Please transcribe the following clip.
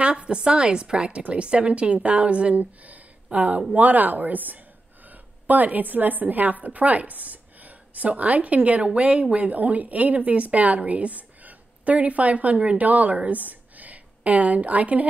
Half the size practically, 17,000 watt hours, but it's less than half the price. So I can get away with only 8 of these batteries, $3,500, and I can